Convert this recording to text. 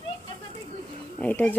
ଏଇଟା।